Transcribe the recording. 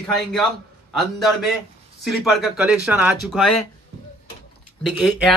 दिखाएंगे हम। अंदर में स्लीपर का कलेक्शन आ चुका है। देखिए।